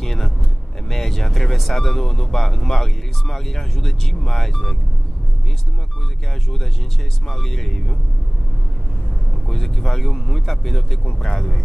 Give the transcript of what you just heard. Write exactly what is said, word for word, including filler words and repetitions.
Pequena, é média, atravessada no, no, no maleiro. Esse maleiro ajuda demais, velho. Pensa numa coisa que ajuda a gente, é esse maleiro aí, viu? Uma coisa que valeu muito a pena eu ter comprado, velho.